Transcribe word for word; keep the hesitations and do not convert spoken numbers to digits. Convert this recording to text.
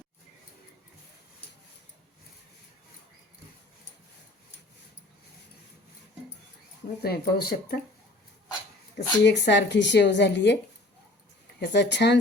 तुम्ही पाहू शकता कशी एकसारखी शेव झाली आहे. याचा छान.